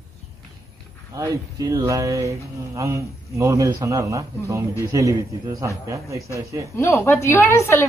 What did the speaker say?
I feel like आं नर्मेल सानो आरोना, एसेबां बिदि सेलिब्रिटिथ' सानखाया, जायखिजाया एसे। No, but you are a celebrity.